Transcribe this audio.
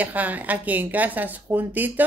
Aquí en casa juntito.